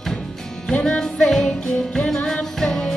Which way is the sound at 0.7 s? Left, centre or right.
Centre.